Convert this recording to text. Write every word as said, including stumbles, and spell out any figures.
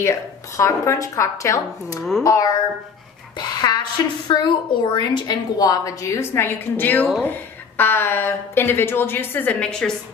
Pog Punch cocktail, mm-hmm. Our passion fruit, orange, and guava juice. Now you can do uh, individual juices and mix your